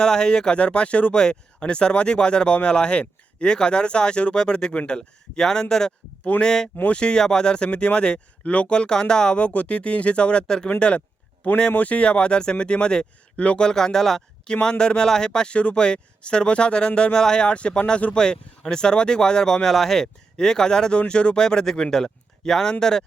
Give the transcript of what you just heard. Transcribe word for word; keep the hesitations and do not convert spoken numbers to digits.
मिळाला आहे एक हजार पाचशे रुपये आणि सर्वाधिक बाजारभाव मिळाला आहे एक हजार सहाशे रुपये प्रति क्विंटल. यानंतर पुणे मोशी या बाजार समितीमध्ये लोकल कांदा आवक होती तीनशे चौऱ्याहत्तर क्विंटल. पुणे मोशी या बाजार समितीमध्ये लोकल कांद्याला किमान दर मिळाला आहे पाचशे रुपये, सर्वसाधारण दर मिळाला आहे आठशे पन्नास रुपये आणि सर्वाधिक बाजारभाव मिळाला आहे एक हजार दोनशे रुपये प्रति क्विंटल. यानंतर.